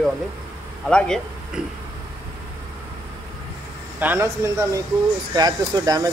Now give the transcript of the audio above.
ఉంది. అలాగే ప్యానల్స్ మీద మీకు స్క్రాచెస్, డ్యామేజ్.